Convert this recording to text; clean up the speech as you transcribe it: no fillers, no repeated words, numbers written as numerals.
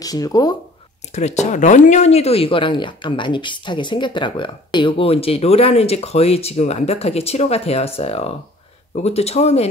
길고 그렇죠. 런요니도 이거랑 약간 많이 비슷하게 생겼더라고요. 요거 이제 로라는 이제 거의 지금 완벽하게 치료가 되었어요. 요것도 처음에는.